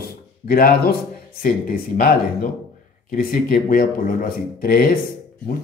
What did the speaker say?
Grados centesimales, ¿no? Quiere decir que voy a ponerlo así, 3.